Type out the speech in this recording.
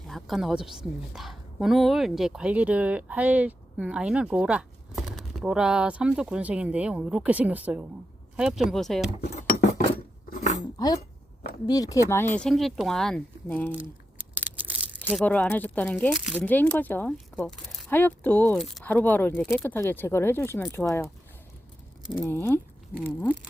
약간 어둡습니다. 오늘 이제 관리를 할 아이는 로라 3두 군생인데요. 이렇게 생겼어요. 하엽 좀 보세요. 하엽이 이렇게 많이 생길 동안, 네, 제거를 안 해줬다는 게 문제인 거죠. 그 하엽도 바로바로 이제 깨끗하게 제거를 해주시면 좋아요. 네.